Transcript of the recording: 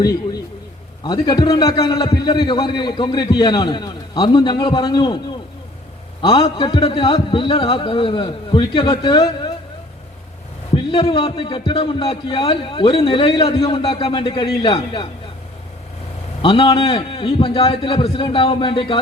കുഴി, അത് കെട്ടിടം ഉണ്ടാക്കാനുള്ള പില്ലർ കോൺക്രീറ്റ് ചെയ്യാനാണ്. അന്നും ഞങ്ങൾ പറഞ്ഞു, ആ കെട്ടിടത്തിന് ആ പില്ലർ, ആ കുഴിക്കകത്ത് പില്ലർ വാർത്ത് കെട്ടിടമുണ്ടാക്കിയാൽ ഒരു നിലയിലധികം ഉണ്ടാക്കാൻ വേണ്ടി കഴിയില്ല. അന്നാണ് ഈ പഞ്ചായത്തിലെ പ്രസിഡന്റ് ആവാൻ വേണ്ടി.